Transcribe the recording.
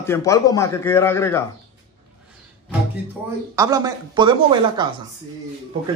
Tiempo, algo más que quiera agregar. Aquí estoy. Háblame, ¿podemos ver la casa? Sí. Porque